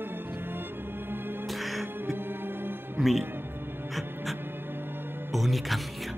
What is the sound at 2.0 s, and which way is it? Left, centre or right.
Music, right.